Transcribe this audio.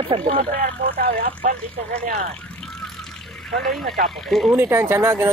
سڳدے بندہ۔ توں اونی ٹینشن نہ گھنو۔